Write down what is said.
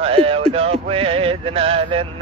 ولو بيدنا.